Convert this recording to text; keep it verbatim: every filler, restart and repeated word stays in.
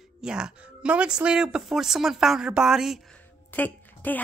Yeah. Moments later, before someone found her body, they, they